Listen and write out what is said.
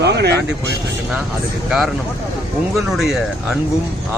தாண்டி போயிட்டு இருக்குன்னா அதுக்கு காரணம் உங்களுடைய அன்பும்.